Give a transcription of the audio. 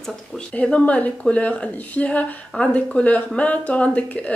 تصدقوش. هذوما les couleurs اللي فيها، عندك couleur mat وعندك.